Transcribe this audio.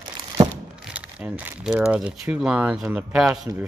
And there are the two lines on the passenger